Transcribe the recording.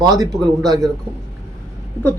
பாதிப்புகள் உண்டாகியிருக்கும். இப்போ.